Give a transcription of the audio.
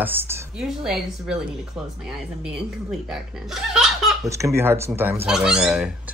Usually I just really need to close my eyes and be in complete darkness. Which can be hard sometimes having a